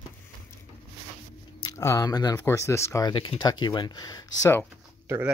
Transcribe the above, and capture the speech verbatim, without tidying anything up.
Um, and then, of course, this car, the Kentucky Wind. So, throw that.